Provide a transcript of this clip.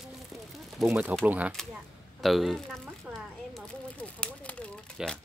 Buôn Ma Thuột luôn hả? Dạ. Từ năm mất là em ở Buôn Ma Thuột không có đi được. Dạ.